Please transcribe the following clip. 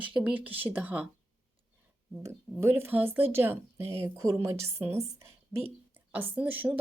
Başka bir kişi daha. Böyle fazlaca korumacısınız. Bir aslında şunu da